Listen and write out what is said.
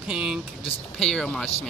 Pink. Just pay your homage to me.